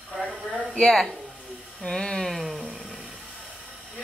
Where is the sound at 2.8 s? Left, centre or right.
Centre.